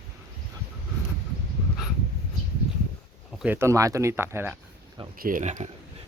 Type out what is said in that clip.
โอเค ต้นไม้ต้นนี้ตัดให้แล้วก็โอเคนะฮะ